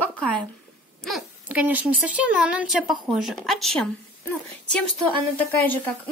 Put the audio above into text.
Какая? Ну, конечно, не совсем, но она на тебя похожа. А чем? Ну, тем, что она такая же, как...